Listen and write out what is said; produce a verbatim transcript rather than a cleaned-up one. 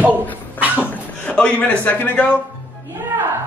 Oh, oh, you meant a second ago? Yeah.